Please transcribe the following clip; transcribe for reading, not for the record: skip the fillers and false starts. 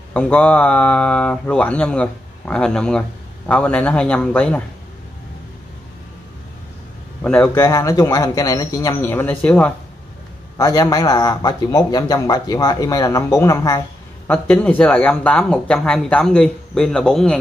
Không có lưu ảnh nha mọi người. Ngoại hình nè mọi người. Đó, bên đây nó hơi nhăm tí nè. Bên đây ok ha, nói chung ngoại hình cái này nó chỉ nhăm nhẹ bên đây xíu thôi. Đó, giá bán là 3 triệu 1, giảm trăm 3 triệu ha. Email là 5452. Nó chính thì sẽ là RAM 8 128 GB, pin là 4000.